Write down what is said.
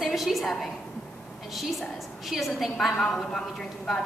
Same as she's having. And she says she doesn't think my mama would want me drinking vodka.